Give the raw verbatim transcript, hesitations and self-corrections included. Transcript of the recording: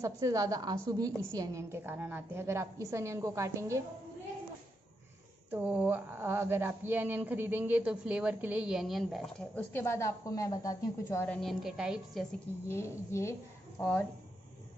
सबसे ज़्यादा आंसू भी इसी अनियन के कारण आते हैं। अगर आप इस अनियन को काटेंगे तो अगर आप ये अनियन ख़रीदेंगे तो फ्लेवर के लिए ये अनियन बेस्ट है। उसके बाद आपको मैं बताती हूँ कुछ और अनियन के टाइप्स, जैसे कि ये, ये और।